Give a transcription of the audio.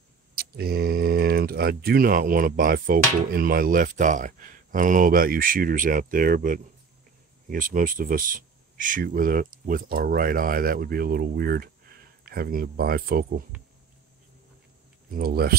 And I do not want a bifocal in my left eye. I don't know about you shooters out there, but I guess most of us shoot with our right eye. That would be a little weird, having the bifocal in the left.